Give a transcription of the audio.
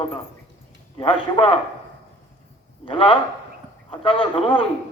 होता की हा शिवा याला हाताला धरून.